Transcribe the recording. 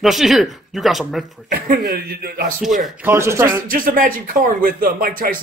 Now see here, you guys are meant for each other. I swear. Karn's just trying to... Just imagine Karn with Mike Tyson.